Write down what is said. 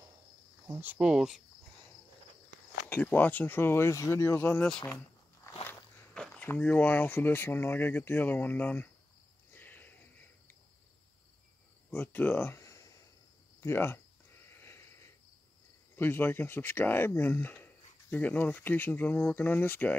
I suppose. Keep watching for the latest videos on this one. It's gonna be a while for this one. I gotta get the other one done. But yeah. Please like and subscribe, and you'll get notifications when we're working on this guy.